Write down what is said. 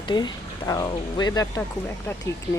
তা ওয়েদারটা খুব একটা ঠিক নেই।